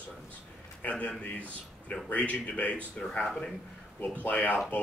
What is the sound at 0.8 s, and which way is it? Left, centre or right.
A man's voice, left.